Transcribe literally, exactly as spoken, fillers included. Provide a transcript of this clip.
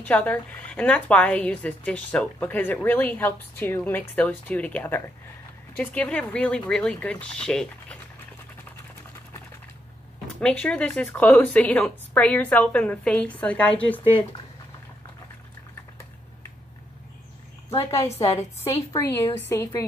Each other, and that's why I use this dish soap, because it really helps to mix those two together. Just give it a really, really good shake. Make sure this is closed so you don't spray yourself in the face like I just did. Like I said, it's safe for you, safe for